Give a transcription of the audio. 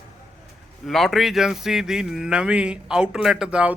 لاٹری ایجنسی دی نویں آؤٹ لیٹ دا۔